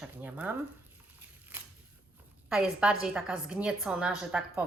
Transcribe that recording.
Nie mam. Ta jest bardziej taka zgniecona, że tak powiem.